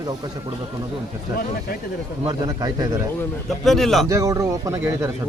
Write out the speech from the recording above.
ಅವಕಾಶ ಕೊಡಬೇಕು ಅನ್ನೋದು ಒಂದು ಚರ್ಚೆ ಆಗ್ತಿದೆ ಸರ್. ಸುಮಾರು ಜನ ಕಾಯ್ತಾ ಇದ್ದಾರೆ. ತಪ್ಪೇನಿಲ್ಲ. ನಂಜೇಗೌಡರು ಓಪನ್ ಆಗಿ ಹೇಳಿದ್ದಾರೆ ಸರ್.